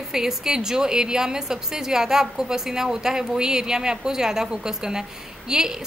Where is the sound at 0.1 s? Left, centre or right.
Centre.